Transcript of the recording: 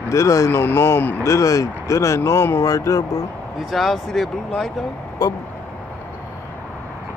That ain't no normal. That ain't normal right there, bro. Did y'all see that blue light though? What?